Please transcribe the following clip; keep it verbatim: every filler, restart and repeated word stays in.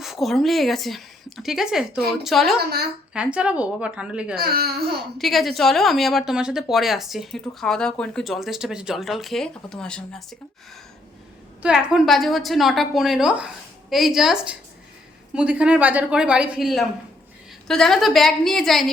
উফ, গরম লেগে গেছে। ঠিক আছে, তো চলো, ফ্যান চালাবো বাবা, ঠান্ডা লেগে যাবে। ঠিক আছে চলো, আমি আবার তোমার সাথে পরে আসছি। একটু খাওয়া দাওয়া করে, একটু জল তেষ্টা পেয়েছে, জল টল খেয়ে তারপর তোমার সামনে আসছি। কেমন? তো এখন বাজে হচ্ছে নটা পনেরো। এই জাস্ট মুদিখানার বাজার করে বাড়ি ফিরলাম। তো জানো তো ব্যাগ নিয়ে যাইনি।